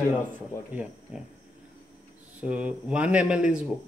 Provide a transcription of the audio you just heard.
Of water. Yeah. So 1 ml is.